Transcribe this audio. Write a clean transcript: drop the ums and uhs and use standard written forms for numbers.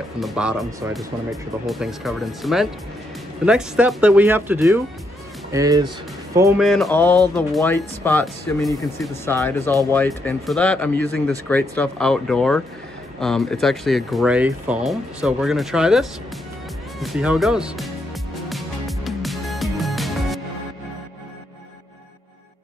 From the bottom, so I just want to make sure the whole thing's covered in cement. The next step that we have to do is foam in all the white spots. I mean, you can see the side is all white, and for that I'm using this Great Stuff Outdoor. It's actually a gray foam, so we're gonna try this and see how it goes.